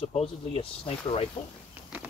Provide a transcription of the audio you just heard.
Supposedly a sniper rifle.